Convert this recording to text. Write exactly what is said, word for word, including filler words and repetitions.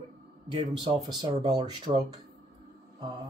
Gave himself a cerebellar stroke. Uh,